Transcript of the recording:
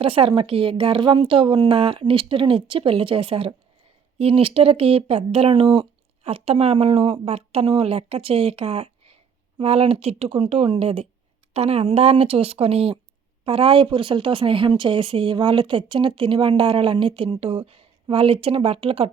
చిత్రశర్మకి గర్వంతో ఉన్న నిష్ఠురనిచ్చి పెళ్లి చేశారు. ఈ నిష్ఠురకి పెద్దలను, అత్తమామలను, భర్తను లెక్క చేయక వాళ్ళని తిట్టుకుంటూ ఉండేది. తన అందాన్ని చూసుకొని పరాయి పురుషులతో స్నేహం చేసి వాళ్ళు తెచ్చిన తినుబండారాలన్నీ తింటూ వాళ్ళు ఇచ్చిన బట్టలు.